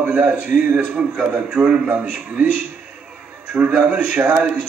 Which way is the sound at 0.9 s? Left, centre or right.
Right.